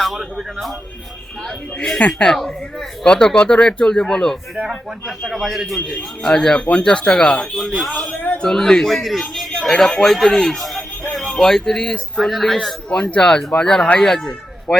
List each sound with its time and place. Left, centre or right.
0.0 s speech: centre
1.4 s speech: centre
4.6 s speech: centre
6.0 s speech: centre
12.2 s speech: centre
12.9 s a man's voice: centre